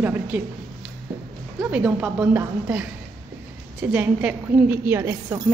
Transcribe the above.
Perché lo vedo un po' abbondante. C'è gente, quindi io adesso.